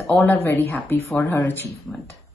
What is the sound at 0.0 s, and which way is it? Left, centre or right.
A woman's voice, left.